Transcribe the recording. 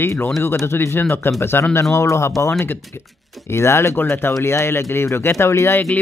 Lo único que te estoy diciendo es que empezaron de nuevo los apagones y dale con la estabilidad y el equilibrio. ¿Qué estabilidad y equilibrio?